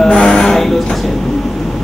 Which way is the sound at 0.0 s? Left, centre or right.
Centre.